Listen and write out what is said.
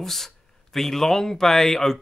The Long Bay.